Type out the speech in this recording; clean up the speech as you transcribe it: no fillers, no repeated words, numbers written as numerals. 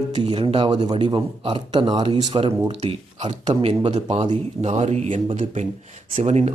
இரண்டாவது வடிவம் அர்த்த நாரீஸ்வர மூர்த்தி. அர்த்தம் என்பது பாதி, நாரி என்பது பெண். சிவனின்